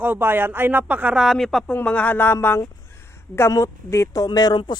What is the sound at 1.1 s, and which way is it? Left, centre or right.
Speech, centre.